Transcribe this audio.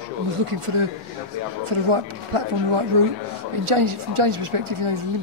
and was looking for the right platform, the right route. From James' perspective, you know, he's